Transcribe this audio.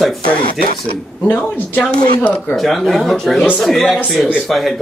Like Freddie Dixon. No, it's John Lee Hooker. John Lee Hooker. It looks actually, if I had